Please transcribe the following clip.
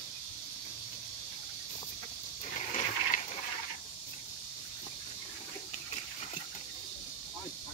(no speech)